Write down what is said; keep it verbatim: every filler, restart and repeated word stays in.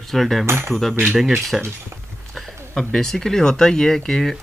Damage to the building itself. अब basically होता ये है कि।